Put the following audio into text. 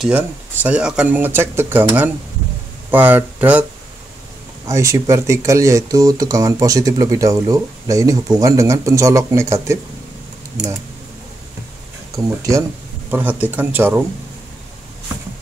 Kemudian saya akan mengecek tegangan pada IC vertikal, yaitu tegangan positif lebih dahulu. Nah, ini hubungan dengan pencolok negatif. Nah, kemudian perhatikan jarum.